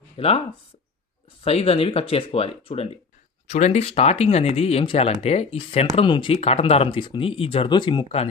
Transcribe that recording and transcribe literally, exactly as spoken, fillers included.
ఇలా సైజ్ అనేవి కట్ చేసుకోవాలి. చూడండి చూడండి స్టార్టింగ్ అనేది ఏం చేయాలంటే ఈ సెంటర్ నుంచి కాటన్ దారం తీసుకుని ఈ జర్దోసి ముక్క.